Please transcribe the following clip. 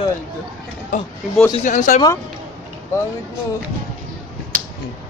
Oh, yung boses niya, ano sabi mo? Pangit mo.